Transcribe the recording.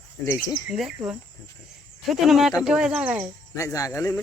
द्यायची. द्या दोन. ठेवते ना, माझ्याकडे ठेवाय जागा आहे. नाही, जागा नाही.